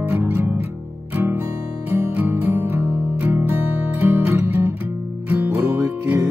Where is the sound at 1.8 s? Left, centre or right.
Right.